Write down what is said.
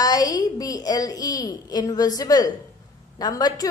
Invisible. Number 2.